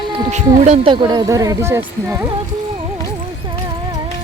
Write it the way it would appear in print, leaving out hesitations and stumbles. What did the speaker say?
ఇక్కడ శివుడంతా కూడా ఏదో రెడీ చేస్తున్నారు.